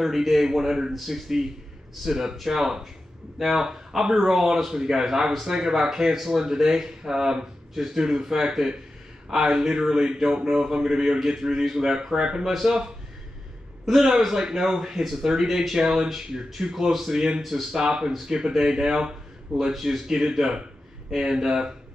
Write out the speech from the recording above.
30-day 160 sit-up challenge. Now, I'll be real honest with you guys. I was thinking about canceling today, just due to the fact that I literally don't know if I'm going to be able to get through these without crapping myself. But then I was like, no, it's a 30-day challenge. You're too close to the end to stop and skip a day now. Let's just get it done. And